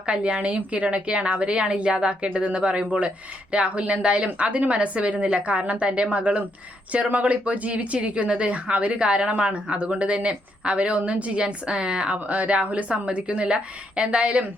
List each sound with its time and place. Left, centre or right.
0.0 s speech: right